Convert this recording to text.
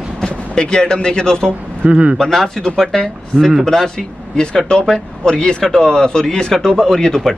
एक ही आइटम देखिए दोस्तों, बनारसी दुपट्टा है, सिल्क बनारसी, ये इसका टॉप है और ये इसका सॉरी ये इसका टॉप है और ये दुपट्टा।